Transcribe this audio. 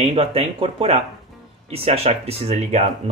Até incorporar. E se achar que precisa ligar